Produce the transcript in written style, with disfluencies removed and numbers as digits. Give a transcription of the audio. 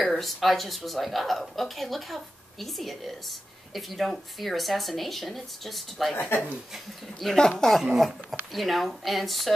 I just was like, oh, okay, look how easy it is. If you don't fear assassination, it's just like, you know, and so.